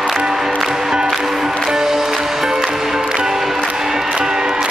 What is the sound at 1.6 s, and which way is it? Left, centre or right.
Music, centre.